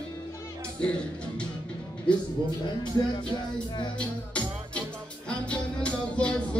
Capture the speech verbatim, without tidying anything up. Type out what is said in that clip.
Yeah. This woman that I have, I'm gonna love her for.